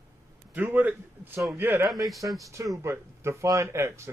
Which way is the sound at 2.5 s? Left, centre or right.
Right.